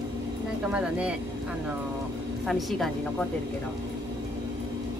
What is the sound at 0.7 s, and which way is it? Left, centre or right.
Speech, centre.